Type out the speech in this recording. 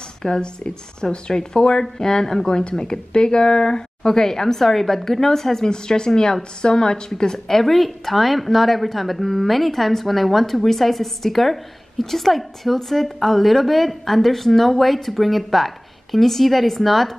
because it's so straightforward, and I'm going to make it bigger. Okay, I'm sorry, but GoodNotes has been stressing me out so much because every time, not every time, but many times when I want to resize a sticker, it just like tilts it a little bit and there's no way to bring it back. Can you see that it's not